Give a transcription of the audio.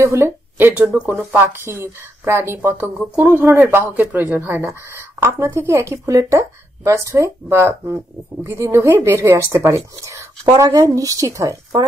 হলে এর জন্য কোনো পাখি, প্রাণী, পতঙ্গ কোনো ধরনের বাহকের প্রয়োজন হয় না। আপনা থেকে একই ফুলেরটা বার্স্ট হয়ে বা বিদীর্ণ হয়ে বের হয়ে আসতে পারে। পরাগায়ন নিশ্চিত হয়।